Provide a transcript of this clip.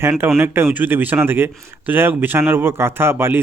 ফ্যানটা অনেকটা উঁচুতে বিছানা থেকে। তো যাই হোক, বিছানার উপর কাঁথা বালিশ।